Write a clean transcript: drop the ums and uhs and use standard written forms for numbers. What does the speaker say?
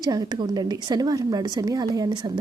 జాగ్రత్తగా ఉండండి. శనివారం నాడు శని ఆలయాన్ని